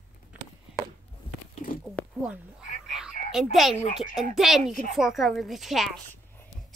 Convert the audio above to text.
One more round, and then you can fork over the cash.